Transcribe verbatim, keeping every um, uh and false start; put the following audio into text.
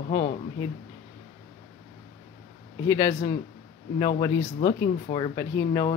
Home. He he doesn't know what he's looking for, but he knows.